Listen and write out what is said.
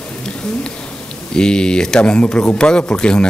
Y estamos muy preocupados porque es una